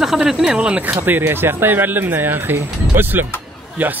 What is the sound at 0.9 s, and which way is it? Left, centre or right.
A man's voice, right.